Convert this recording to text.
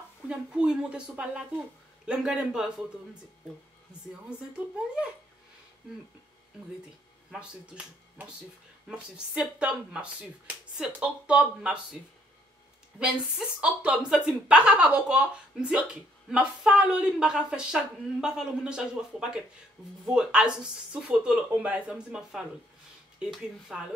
Kounya m kouri monte sou pa l la tou. Lè m gade m pa wè foto, m di, oh, zen an zen tout bon li ye. M rete. M ap swiv toujou. M ap swiv. M ap swiv. Septanm, m ap swiv. Oktòb, m ap swiv. 26 oktòb, m santi m pa kapab ankò. M di ok, m ap follow li, m pa ka fè chak, m pa follow moun nan chak jou, m ap fè yon pakèt voye al sou foto l, on bagay sa. M di m ap follow li. Epi m follow.